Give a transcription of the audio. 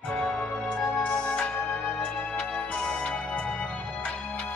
(no speech)